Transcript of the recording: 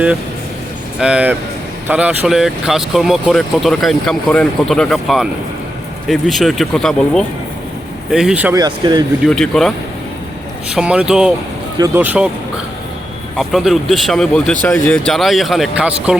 তারা আসলে কাজকর্ম করে কত টাকা ইনকাম করেন, কত টাকা পান, এই বিষয়ে একটি কথা বলবো। এই হিসাবে আজকের এই ভিডিওটি করা। সম্মানিত প্রিয় দর্শক, আপনাদের উদ্দেশ্যে আমি বলতে চাই যে যারাই এখানে কাজকর্ম